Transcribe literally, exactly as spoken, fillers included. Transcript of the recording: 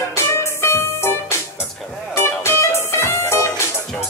That's kind of how the setup is. Got chosen. Got chosen.